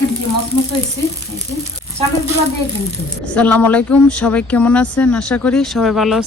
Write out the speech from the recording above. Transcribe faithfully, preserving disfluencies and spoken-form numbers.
কি মসমস হয়েছে, এই যে চালের গুঁড়া দিয়ে কিন্তু। আসসালামু আলাইকুম, সবাই কেমন আছেন? আশা করি সবাই ভালো।